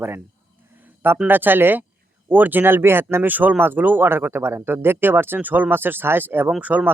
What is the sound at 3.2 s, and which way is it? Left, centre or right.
Speech, right.